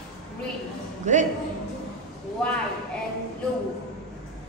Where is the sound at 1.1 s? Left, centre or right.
Right.